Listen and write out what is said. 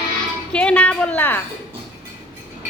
কে না বললা?